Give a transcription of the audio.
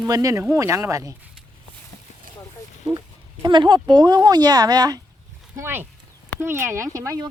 เวินนี่ฮู้หยังล่ะบัดนี้ ให้มันฮู้ปูฮู้หญ้าแม่ ห้วย ฮู้แย่หยังสิมาอยู่